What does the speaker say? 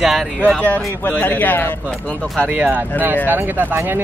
Jari. Dua jari buat harian. Rapet untuk harian. Nah, sekarang kita tanya nih.